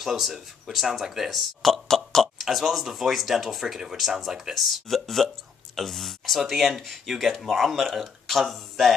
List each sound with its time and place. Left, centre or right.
0.0 s speech: centre
1.6 s a sound: centre
2.4 s speech: centre
4.6 s speech: centre